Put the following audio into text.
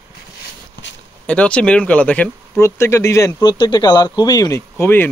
এটা হচ্ছে maroon colour. দেখেন প্রত্যেকটা ডিজাইন, প্রত্যেকটা কালার খুবই ইউনিক, খুবই ইউনিক।